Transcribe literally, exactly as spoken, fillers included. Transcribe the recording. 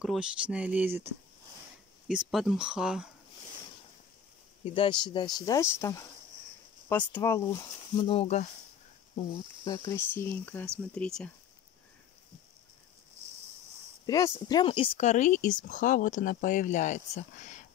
Крошечная лезет из-под мха. И дальше, дальше, дальше там по стволу много. Вот какая красивенькая, смотрите. Прям, прям из коры, из мха вот она появляется.